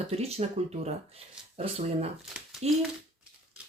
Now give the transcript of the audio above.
Багаторічна культура, рослина. І